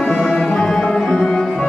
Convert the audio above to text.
(no speech)